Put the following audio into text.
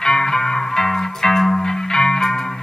(no speech)